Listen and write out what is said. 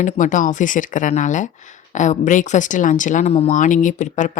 மட்டும் ஆஃபீஸ் இருக்கிறனால பிரேக்ஃபாஸ்ட்டு லஞ்செல்லாம் நம்ம மார்னிங்கே ப்ரிப்பேர்.